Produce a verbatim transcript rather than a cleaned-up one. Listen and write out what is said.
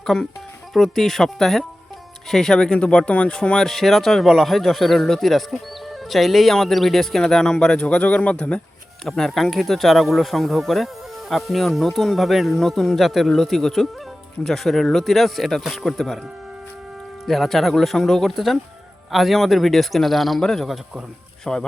সক্ষম প্রতি সপ্তাহে। সেই হিসাবে কিন্তু বর্তমান সময়ের সেরা চাষ বলা হয় যশোরের লতিরাজকে। চাইলেই আমাদের ভিডিও স্ক্রিনে দেওয়া নম্বরে যোগাযোগের মাধ্যমে আপনার কাঙ্ক্ষিত চারাগুলো সংগ্রহ করে আপনিও নতুনভাবে নতুন জাতের লতি কচু যশোরের লতিরাজ এটা চাষ করতে পারেন। যারা চারাগুলো সংগ্রহ করতে চান, আজই আমাদের ভিডিও স্ক্রিনে দেওয়া নম্বরে যোগাযোগ করুন। সবাই।